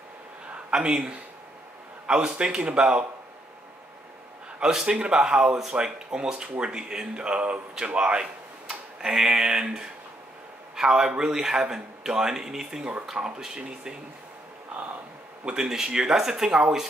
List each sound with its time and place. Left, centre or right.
0.5 s a sound: centre
2.0 s a man's voice: centre
4.6 s a man's voice: centre
15.4 s speech: centre